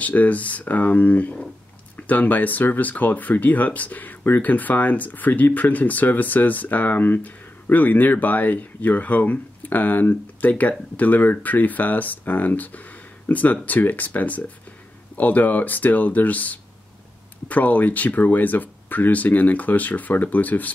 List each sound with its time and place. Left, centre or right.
0.0 s speech: left